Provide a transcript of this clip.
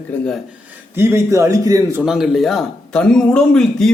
கிடங்க. தீ வைத்து அழிக்கிறேன்னு சொன்னாங்க இல்லையா? தன் உடம்பில் தீ